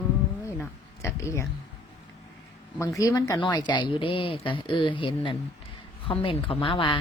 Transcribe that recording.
ยเนาะ จักอีหยัง บางทีมันก็น้อยใจอยู่เด้ ก็เห็นนั่นคอมเมนต์เข้ามาว่า